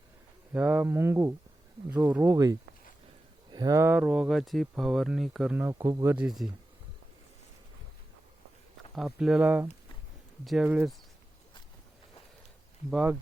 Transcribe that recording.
ह्या मुंगू जो रोग आहे, ह्या रोगाची फवारणी करणं खूप गरजेची. आपल्याला ज्यावेळेस बाग.